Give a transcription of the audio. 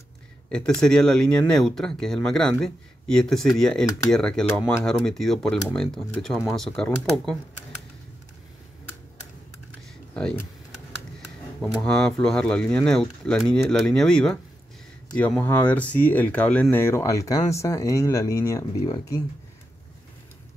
Este sería la línea neutra, que es el más grande, y este sería el tierra, que lo vamos a dejar omitido por el momento. De hecho, vamos a socarlo un poco. Ahí. Vamos a aflojar la línea neutra, la línea viva, y vamos a ver si el cable negro alcanza en la línea viva aquí.